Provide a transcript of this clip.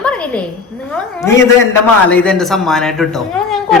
പറഞ്ഞില്ലേ നിങ്ങൾ? നീ ഇത് എന്റെ മാല, ഇത് എന്റെ സമ്മാനമായിട്ട് ഇട്ടോ. നിങ്ങൾ ഞാൻ.